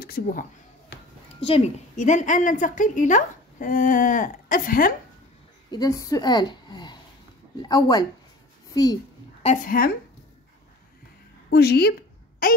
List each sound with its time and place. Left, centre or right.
0.0 s a sound: left
1.4 s a woman's voice: left
5.7 s a woman's voice: centre
9.4 s a woman's voice: left
11.5 s a woman's voice: left